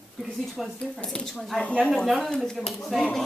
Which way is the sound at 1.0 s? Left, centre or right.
Centre.